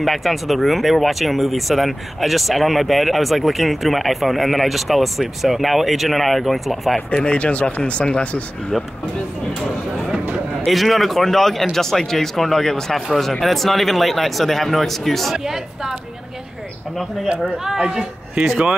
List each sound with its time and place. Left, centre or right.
0.0 s speech: centre
7.2 s speech: left
10.7 s speech: centre
15.3 s speech: centre
17.6 s speech: centre